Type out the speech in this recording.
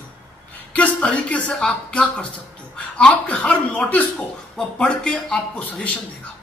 हो, किस तरीके से आप क्या कर सकते हो। आपके हर नोटिस को वह पढ़ के आपको सजेशन देगा।